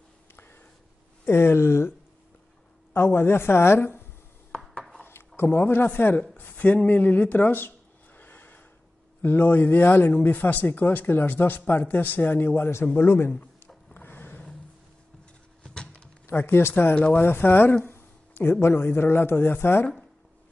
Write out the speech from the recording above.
El agua de azahar. Como vamos a hacer 100 mililitros, lo ideal en un bifásico es que las dos partes sean iguales en volumen. Aquí está el agua de azahar, bueno, hidrolato de azahar.